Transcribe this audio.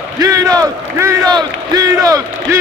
Gyros, gyros, gyros.